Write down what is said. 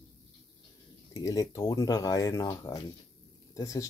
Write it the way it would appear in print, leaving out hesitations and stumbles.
Die Elektroden der Reihe nach an. Das ist